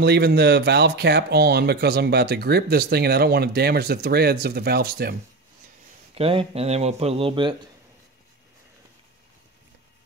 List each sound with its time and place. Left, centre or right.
0.0 s speech: right
6.1 s speech: right